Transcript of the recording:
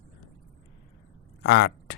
8।